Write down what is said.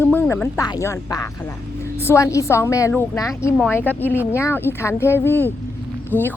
มึงน่ะมันตายย้อนปากหั่นล่ะ ส่วนอีสองแม่ลูกนะ อีหมอยกับอีลิ้นยาว อีขันเทวี หี